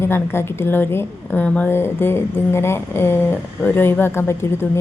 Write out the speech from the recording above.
കണക്കാക്കിയിട്ടുള്ള ഒരു നമ്മൾ ഇതിങ്ങനെ ഒരു ഒഴിവാക്കാൻ പറ്റിയൊരു തുണി.